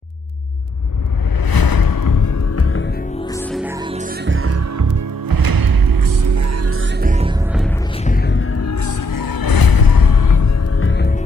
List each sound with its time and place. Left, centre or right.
1.4 s music: left
2.5 s music: left
3.3 s music: centre; by 6.9 s right
7.0 s music: centre
8.0 s music: left
10.8 s music: left